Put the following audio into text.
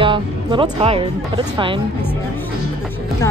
Yeah, a little tired, but it's fine.